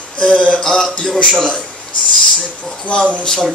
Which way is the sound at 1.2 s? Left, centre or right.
Centre.